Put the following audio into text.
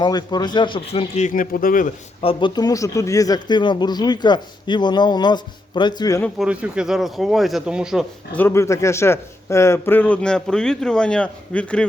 Малих поросят, щоб свинки їх не подавили. А бо тому що тут є активна буржуйка і вона у нас працює. Ну, поросюхи зараз ховаються, тому що зробив таке ще природне провітрювання, відкрив.